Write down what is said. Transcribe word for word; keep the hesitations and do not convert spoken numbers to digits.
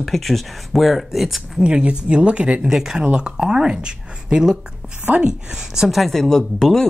Pictures where it's, you know, you, you look at it and they kind of look orange. They look funny. Sometimes they look blue.